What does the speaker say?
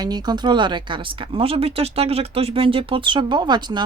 Kontrola lekarska. Może być też tak, że ktoś będzie potrzebować na